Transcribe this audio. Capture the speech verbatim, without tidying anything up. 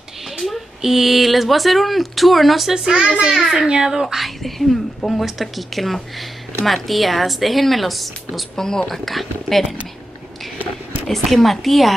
Y les voy a hacer un tour. No sé si les he enseñado. Ay, déjenme, pongo esto aquí que el Matías, déjenme los, los pongo acá. Espérenme. Es que Matías.